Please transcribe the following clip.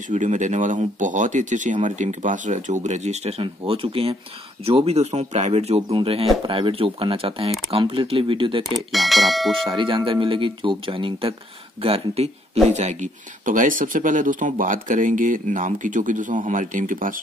इस वीडियो में देने वाला हूं। बहुत ही अच्छी सी हमारी टीम के पास जॉब रजिस्ट्रेशन हो चुके हैं। जो भी दोस्तों प्राइवेट जॉब ढूंढ रहे हैं, प्राइवेट जॉब करना चाहते हैं, कंप्लीटली वीडियो देखें, यहाँ पर आपको सारी जानकारी मिलेगी, जॉब ज्वाइनिंग तक गारंटी ली जाएगी। तो गाइस सबसे पहले दोस्तों बात करेंगे नाम की, जो कि दोस्तों हमारी टीम के पास।